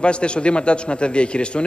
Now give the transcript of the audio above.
Βάση τα εισοδήματά τους να τα διαχειριστούν.